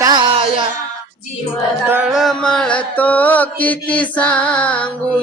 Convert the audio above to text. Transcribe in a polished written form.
जीव तळमळतो किती सांगू.